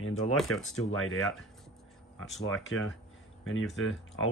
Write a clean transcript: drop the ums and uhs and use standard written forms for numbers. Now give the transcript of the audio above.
And I like how it's still laid out, much like many of the